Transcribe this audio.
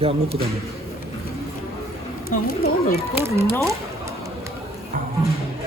배 안 고프다며. 안 고프다고 없거든요?